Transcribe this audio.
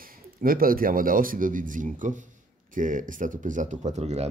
Noi partiamo da ossido di zinco, che è stato pesato 4 grammi.